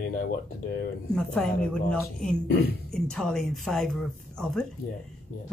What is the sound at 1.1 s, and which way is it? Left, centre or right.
Speech, centre.